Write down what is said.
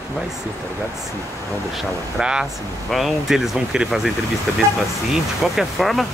Vai ser, tá ligado? Se vão deixar eu entrar, se não vão, se eles vão querer fazer entrevista mesmo assim. De qualquer forma,